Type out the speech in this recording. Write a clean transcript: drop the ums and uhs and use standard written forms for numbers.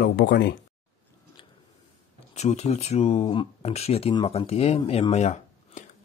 Lo bawk a ni. Chu thil chu an hriatin mak an ti em em mai a.